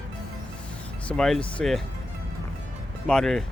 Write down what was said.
스마일스의 말을.